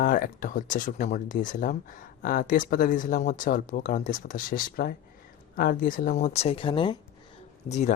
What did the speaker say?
একটা হচ্ছে শুকনো মরিচ দিয়েছিলাম। তেজপাতা দিয়েছিলাম হচ্ছে অল্প, কারণ তেজপাতা শেষ প্রায়। আর দিয়েছিলাম হচ্ছে এখানে জিরা।